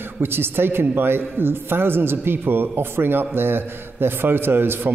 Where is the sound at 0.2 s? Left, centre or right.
Right.